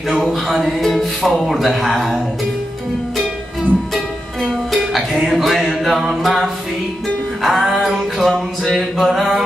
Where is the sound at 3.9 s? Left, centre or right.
Centre.